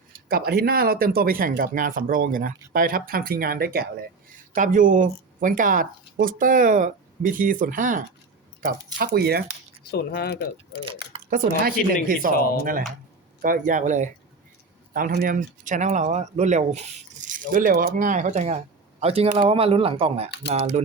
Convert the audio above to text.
กับอาทิตย์หน้าเราเต็มตัวไปแข่งกับงานสำโรงอยู่นะ ไปทับทางทีมงานได้แก่เลย กับอยู่วันการ์ดบูสเตอร์BT 05กับภาควีนะ 05กับเออ ก็05-1-2นั่นแหละ ก็ยากไปเลย ตามธรรมเนียม channel เราก็รวดเร็วรวดเร็วครับง่ายเข้าใจง่าย เอาจริงเราก็มาลุ้นหลังกล่องแหละมาลุ้น